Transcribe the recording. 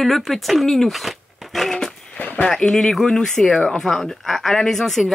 Le petit minou. Voilà, et les Lego, nous, c'est... enfin, à la maison, c'est une